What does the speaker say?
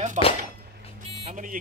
How many you